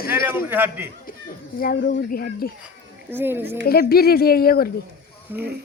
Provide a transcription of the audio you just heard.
মুরগির হাড্ডি। জাউরো মুরগি হাড্ডি। এটা বিড়ি দিয়ে ইয়ে করবি।